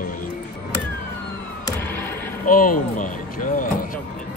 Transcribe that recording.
Oh my gosh.